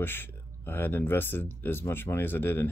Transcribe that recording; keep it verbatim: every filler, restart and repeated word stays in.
Wish I had invested as much money as I did in.